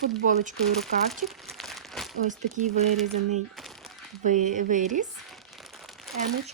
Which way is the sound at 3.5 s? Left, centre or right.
Centre.